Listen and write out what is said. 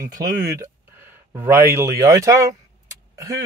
Include Ray Liotta, who